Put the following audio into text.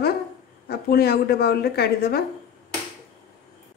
ଆଉ ପୁଣି ଆଉ ଗୋଟେ ବାଉଲରେ କାଢ଼ିଦେବା।